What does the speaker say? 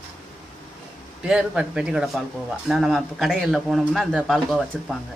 பேர் பெட்டிக்கடை பால்கோவா. நம்ம இப்போ கடைகளில் போனோம்னா அந்த பால்கோவா வச்சுருப்பாங்க.